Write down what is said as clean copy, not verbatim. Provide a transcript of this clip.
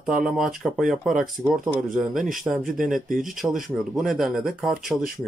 Anahtarlama aç kapa yaparak sigortalar üzerinden işlemci denetleyici çalışmıyordu. Bu nedenle de kart çalışmıyordu.